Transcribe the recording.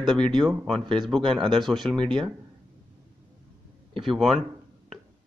The video on Facebook and other social media. If you want.